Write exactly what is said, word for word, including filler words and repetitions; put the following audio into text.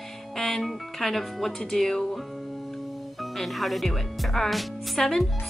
and kind of what to do and how to do it. There are seven